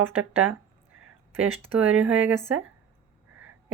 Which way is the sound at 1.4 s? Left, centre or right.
Centre.